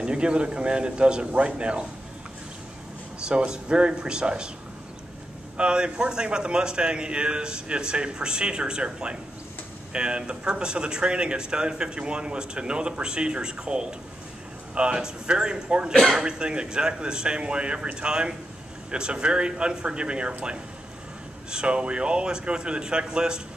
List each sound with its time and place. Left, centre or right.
0.0 s speech: centre
3.3 s a man's voice: centre
5.6 s a man's voice: centre
21.5 s speech: centre